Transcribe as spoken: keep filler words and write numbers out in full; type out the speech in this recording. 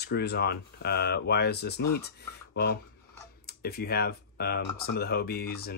Screws on. Uh, why is this neat? Well, if you have um, some of the Hobies and